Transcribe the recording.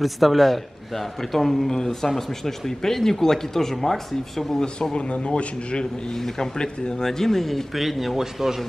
Представляю. Да, притом самое смешное, что и передние кулаки тоже Макс, и все было собрано, но очень жирно. И на комплекте на один, и передняя ось тоже.